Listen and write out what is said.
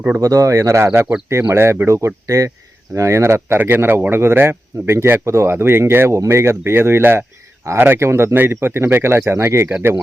ಬಿಟ್ಬಿಡ್ಬೋದು. ಏನಾರ ಹದ ಕೊಟ್ಟು ಮಳೆ ಬಿಡು ಕೊಟ್ಟು ಏನಾರ ತರ್ಗೇನಾರ ಒಣಗಿದ್ರೆ ಬೆಂಕಿ ಹಾಕ್ಬೋದು. ಅದು ಹೆಂಗೆ ಒಮ್ಮೆಗೆ ಅದು ಬೇಯೋದು ಇಲ್ಲ. ಆರಕ್ಕೆ ಒಂದು 15-20 ದಿನ ಬೇಕಲ್ಲ ಚೆನ್ನಾಗಿ ಗದ್ದೆ.